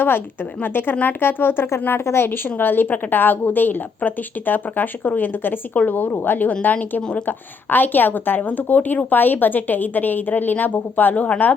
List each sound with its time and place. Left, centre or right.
0.6 s speech: left
1.8 s a woman's voice: left